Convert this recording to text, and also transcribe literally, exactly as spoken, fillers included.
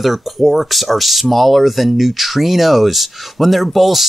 Quarks are smaller than neutrinos. When they're both